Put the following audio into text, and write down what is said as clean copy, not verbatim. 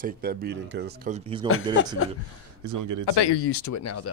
Take that beating because he's going to get it to you. He's going to get it to you. I bet you're used to it now, though.